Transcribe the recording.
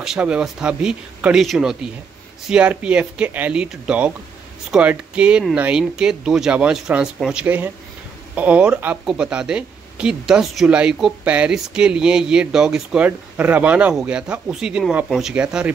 सुरक्षा व्यवस्था भी कड़ी चुनौती है। सीआरपीएफ के elite dog squad K9 के दो जाबाज फ्रांस पहुंच गए हैं और आपको बता दें कि 10 जुलाई को पेरिस के लिए ये डॉग स्क्वाड रवाना हो गया था, उसी दिन वहां पहुंच गया था।